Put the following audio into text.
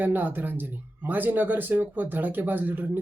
यांना आदरांजली. माजी नगरसेवक व धडाकेबाज लीडर.